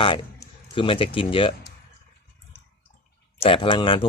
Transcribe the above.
คือมันจะกินเยอะ แต่พลังงานพวก